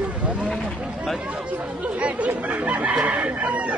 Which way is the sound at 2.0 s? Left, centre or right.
Right.